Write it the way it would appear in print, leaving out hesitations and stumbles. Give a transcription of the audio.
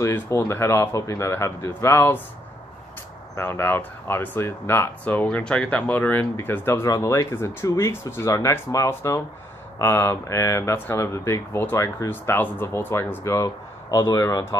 He's pulling the head off, hoping that it had to do with valves. Found out, obviously not. So we're gonna try to get that motor in because Dubs Around the Lake is in 2 weeks, which is our next milestone. And that's kind of the big Volkswagen cruise. Thousands of Volkswagens go all the way around.